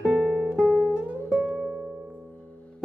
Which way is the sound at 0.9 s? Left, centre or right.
Centre.